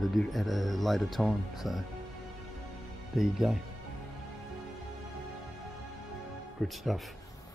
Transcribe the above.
At a later time. So there you go. Good stuff.